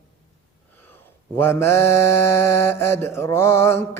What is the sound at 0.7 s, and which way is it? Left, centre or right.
Mantra, centre.